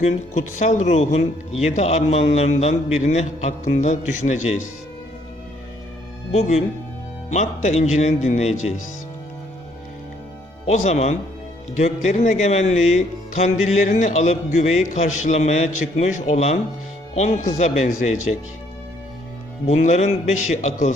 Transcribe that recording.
Bugün Kutsal Ruh'un 7 armağanlarından birini hakkında düşüneceğiz. Bugün Matta İncil'ini dinleyeceğiz. O zaman göklerin egemenliği kandillerini alıp güveyi karşılamaya çıkmış olan 10 kıza benzeyecek. Bunların 5'i akılsız,